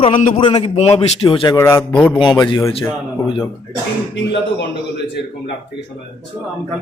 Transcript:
আনন্দপুরে নাকি বোমা বৃষ্টি হয়েছে, একবার রাত ভোর বোমাবাজি হয়েছে অভিযোগ। পিংলাতেও গন্ডগোল হয়েছে এরকম রাত থেকে শোনা যাচ্ছে।